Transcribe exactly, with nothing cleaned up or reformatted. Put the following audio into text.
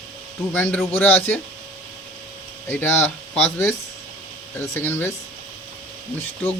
Two ব্যান্ডের উপরে আছে। এটা ফার্স্ট বেস, এটা second base. Stroke.